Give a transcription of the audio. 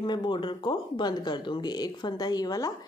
मैं बॉर्डर को बंद कर दूंगी। एक फंदा ये वाला।